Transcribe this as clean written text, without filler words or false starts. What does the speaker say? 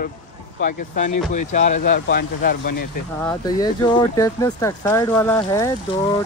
पाकिस्तानी कोई 4000-5000 बने थे। हाँ, तो ये जो टेटनस टॉक्साइड वाला है 2